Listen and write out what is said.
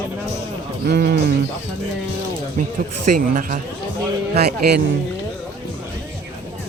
มีทุกสิ่งนะคะ High End.